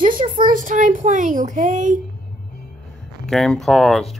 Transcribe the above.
Just your first time playing, okay? Game paused.